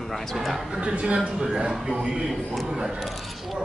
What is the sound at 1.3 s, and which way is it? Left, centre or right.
Speech, centre.